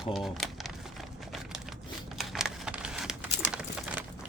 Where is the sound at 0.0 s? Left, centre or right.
Centre.